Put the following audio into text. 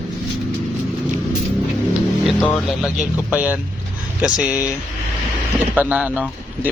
Ito, lalagyan ko pa yan kasi hindi pa na ano, hindi.